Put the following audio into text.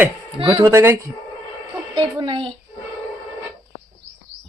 घट होत काय की? फुगतंय पुन्हा हे.